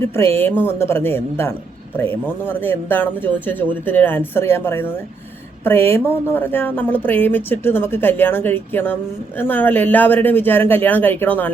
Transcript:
ഒരു പ്രേമം എന്ന് പറഞ്ഞാൽ എന്താണ്? പ്രേമം എന്ന് പറഞ്ഞാൽ എന്താണെന്ന് ചോദിച്ച ചോദ്യത്തിന് ഒരു ആൻസർ ഞാൻ പറയുന്നത്, പ്രേമം എന്ന് പറഞ്ഞാൽ നമ്മൾ പ്രേമിച്ചിട്ട് നമുക്ക് കല്യാണം കഴിക്കണം എന്നാണല്ലോ എല്ലാവരുടെയും വിചാരം. കല്യാണം കഴിക്കണമെന്നാണല്ലോ.